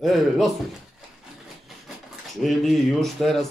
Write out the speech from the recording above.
Losuj. Czyli już teraz.